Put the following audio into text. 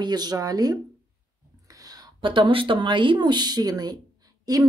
Уезжали, потому что мои мужчины, им